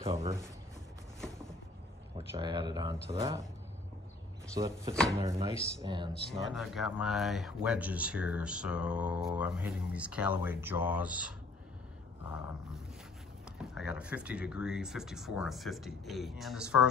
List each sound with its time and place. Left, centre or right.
0.0 s speech: right
2.1 s a sound: right
2.7 s speech: centre
4.6 s speech: centre
6.3 s speech: centre
13.6 s speech: centre